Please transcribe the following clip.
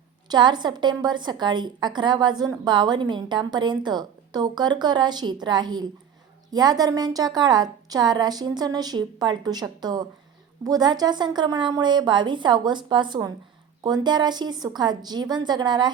4 September सकाळी 11 वाजून 52 मिनिटांपर्यंत तो कर्क राशीत राहील. या दरम्यानच्या काळात चार राशींचं नशीब पालटू शकतं. बुधाच्या संक्रमणामुळे 22 ऑगस्टपासून कोणत्या राशी सुखात जीवन जगणार आहे?